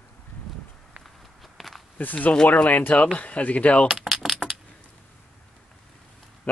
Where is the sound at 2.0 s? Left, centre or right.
Left.